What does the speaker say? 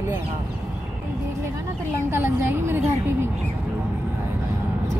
हाँ। कोई देख लेगा ना तो लंका लग जाएगी मेरे घर पे भी। कोई नहीं आएगा यहाँ।